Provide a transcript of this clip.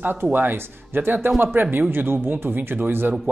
Atuais. Já tem até uma pré-build do Ubuntu 22.04.